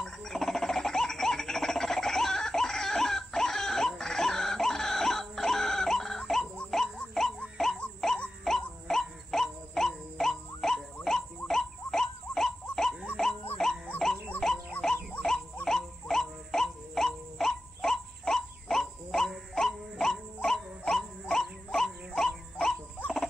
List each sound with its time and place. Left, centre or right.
0.0 s a sound: centre
6.7 s music: centre
8.5 s wail: centre
13.2 s music: centre
14.4 s insect: centre
15.6 s wail: centre
20.4 s dog: centre